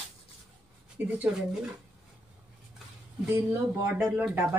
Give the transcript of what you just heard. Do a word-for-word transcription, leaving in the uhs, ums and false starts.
ఇది చూడండి, దీనిలో బార్డర్లో డబల్.